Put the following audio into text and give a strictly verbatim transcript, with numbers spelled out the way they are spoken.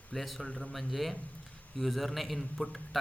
Place holder म्हणजे युजरने input.